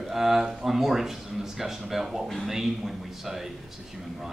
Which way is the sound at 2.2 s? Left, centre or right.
Centre.